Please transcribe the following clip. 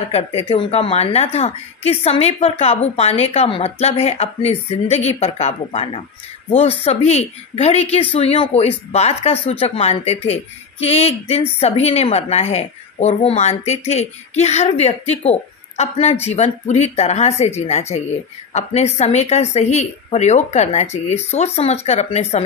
करते थे। उनका मानना था कि समय पर काबू पाने का मतलब है अपनी ज़िंदगी पर काबू पाना। वो सभी घड़ी की सुइयों को इस बात का सूचक मानते थे कि एक दिन सभी ने मरना है और वो मानते थे कि हर व्यक्ति को अपना जीवन पूरी तरह से जीना चाहिए, अपने समय का सही प्रयोग करना चाहिए, सोच समझकर अपने समय।